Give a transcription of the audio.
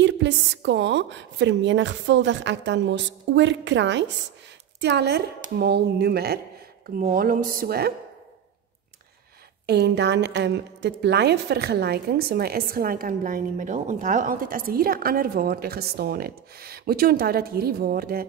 Plus k vermenigvuldig ek dan mos oor kruis, teller maal noemer. Ek maal hom so. En dan dit bly 'n vergelyking, so my is gelyk aan bly in die middel. Onthou altyd as hier 'n ander waarde gestaan het, moet jy onthou dat hierdie waarde